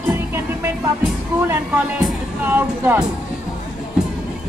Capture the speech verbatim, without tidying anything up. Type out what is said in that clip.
Cantonment Public School and College Scouts দল।